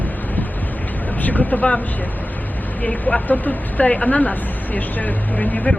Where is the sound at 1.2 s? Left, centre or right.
Left.